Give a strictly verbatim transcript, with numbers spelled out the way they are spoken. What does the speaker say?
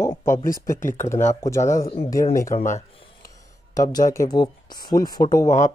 Publish पे click कर देना है, आपको ज़्यादा देर नहीं करना है, तब जाके वो फुल फ़ोटो वहाँ।